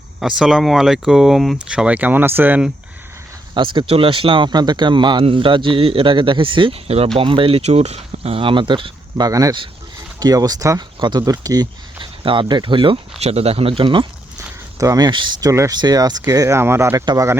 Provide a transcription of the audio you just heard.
আসসালামু আলাইকুম, সবাই কেমন আছেন? আজকে চলে আসলাম আপনাদেরকে মান্দ্রাজি এর আগে দেখেছি, এবার বোম্বে লিচুর আমাদের বাগানের কি অবস্থা, কতদূর কি আপডেট হইলো সেটা দেখানোর জন্য। তো আমি চলে আসছি আজকে আমার আরেকটা বাগানে।